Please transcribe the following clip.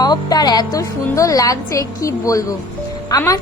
আর এত সুন্দর লাগছে কি বলবো। আমার।